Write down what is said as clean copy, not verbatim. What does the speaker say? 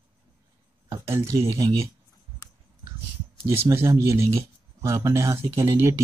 अब L3 देखेंगे जिसमें से हम ये लेंगे और अपन ने यहाँ से क्या ले लिया?